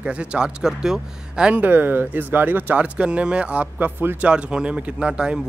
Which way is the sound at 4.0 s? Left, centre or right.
Right.